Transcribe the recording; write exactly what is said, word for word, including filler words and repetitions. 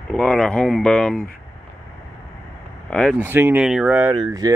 A lot of home bums. I hadn't seen any riders yet.